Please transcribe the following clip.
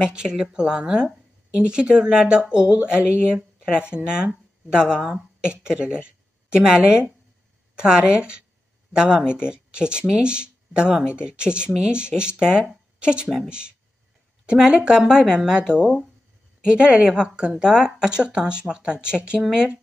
Məkirli planı indiki dövrlərdə Oğul Əliyev tərəfindən davam etdirilir. Deməli, tarix davam edir, keçmiş davam edir, keçmiş heç də keçməmiş. Deməli, Qambay Məmmədov Heydər Əliyev haqqında açıq danışmaqdan çəkinmir.